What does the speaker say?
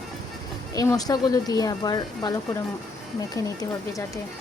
এই মশলাগুলো দিয়ে আবার ভালো করে মেখে নিতে হবে যাতে।